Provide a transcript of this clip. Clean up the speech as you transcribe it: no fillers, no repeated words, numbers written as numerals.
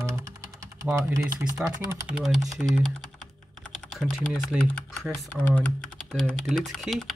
While it is restarting, you want to continuously press on the delete key.